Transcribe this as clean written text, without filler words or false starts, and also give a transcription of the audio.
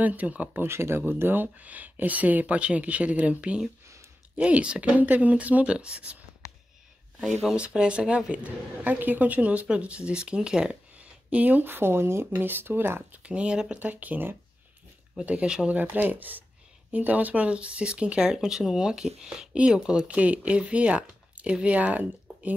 Um copão cheio de algodão, esse potinho aqui cheio de grampinho. E é isso, aqui não teve muitas mudanças. Aí vamos para essa gaveta. Aqui continuam os produtos de skincare e um fone misturado, que nem era pra estar aqui, né? Vou ter que achar um lugar pra eles. Então, os produtos de skincare continuam aqui. E eu coloquei EVA. EVA.